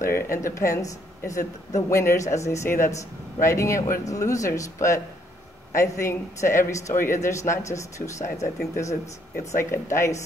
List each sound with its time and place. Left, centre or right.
0.4 s a woman's voice: left